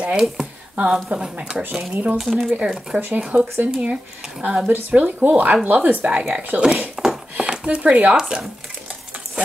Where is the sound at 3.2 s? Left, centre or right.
Right.